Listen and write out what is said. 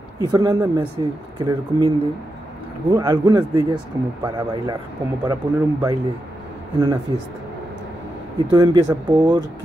Y Fernanda me hace que le recomiende algunas de ellas como para bailar, como para poner un baile en una fiesta. Y todo empieza porque